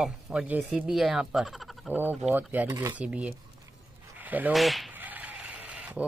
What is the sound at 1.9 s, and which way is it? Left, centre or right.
Speech, right.